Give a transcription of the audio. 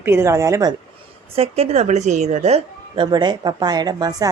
ചെയ്ത് കളഞ്ഞാലും മതി. സെക്കൻഡ് നമ്മൾ ചെയ്യുന്നത് നമ്മുടെ പപ്പായയുടെ മസാല.